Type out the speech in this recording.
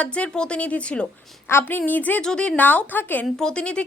রাজ্যের প্রতিনিধি ছিল। আপনি নিজে যদি নাও থাকেন, প্রতিনিধি।